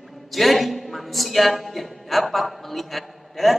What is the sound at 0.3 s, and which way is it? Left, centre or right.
A man's voice, centre.